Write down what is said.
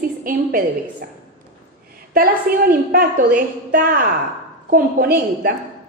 En PDVSA. Tal ha sido el impacto de esta componente.